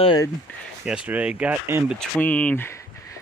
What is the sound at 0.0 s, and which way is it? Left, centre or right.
Speech, centre.